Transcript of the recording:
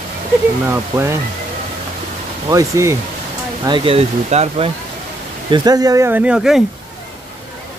No, pues. Hoy sí. Hay que disfrutar, pues. ¿Y usted sí había venido aquí?